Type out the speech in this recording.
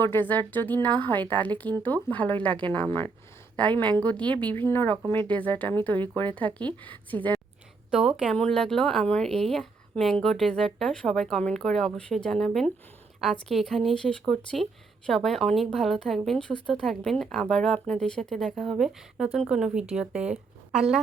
Dessert যদি না হয় তাহলে কিন্তু ভালোই লাগে না আমার। তাই ম্যাঙ্গো দিয়ে বিভিন্ন রকমের ডেজার্ট আমি তৈরি করে থাকি সিজন। তো কেমন লাগলো আমার এই ম্যাঙ্গো ডেজার্টটা সবাই কমেন্ট করে অবশ্যই জানাবেন। আজকে এখানেই শেষ করছি। সবাই অনেক ভালো থাকবেন, সুস্থ থাকবেন। আবারও আপনাদের সাথে দেখা হবে নতুন কোনো ভিডিওতে। আল্লাহ।